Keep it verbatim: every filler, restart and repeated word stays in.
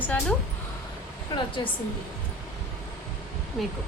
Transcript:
ఇక్కడ వచ్చేసింది మీకు.